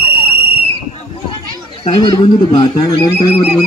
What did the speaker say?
Time out முடிஞ்சுட்டுப்பா. Time out.